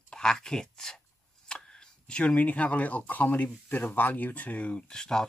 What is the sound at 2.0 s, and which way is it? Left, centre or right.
Speech, left.